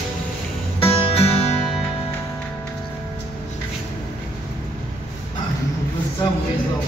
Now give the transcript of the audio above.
Muzam.